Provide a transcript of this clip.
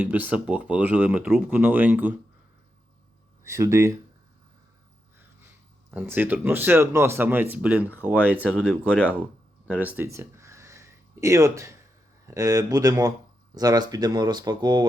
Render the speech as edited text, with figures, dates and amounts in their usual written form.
Без сапог. Положили ми трубку новеньку сюди. Анцитр. Ну, все одно самець, блін, ховається туди в корягу, нереститься. І от будемо, зараз підемо розпаковувати.